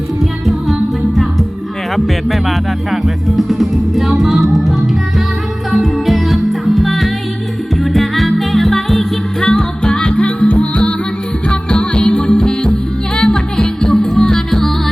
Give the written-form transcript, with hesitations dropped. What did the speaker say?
นี่ครับเบสไม่มาด้านข้างเลย เรามองตรงนั้นต้นเดิมจำไว้ อยู่หน้าแม่ใบคิดเข้าป่าข้างหอนพอต้อยหมดแหงแย่หมดแดงอยู่หัวนอน